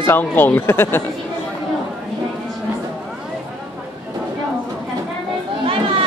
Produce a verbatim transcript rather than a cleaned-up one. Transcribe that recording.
Sa Hong Kong.